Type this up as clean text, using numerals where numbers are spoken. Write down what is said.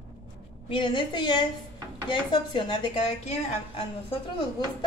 Miren, este ya es opcional de cada quien. A nosotros nos gusta.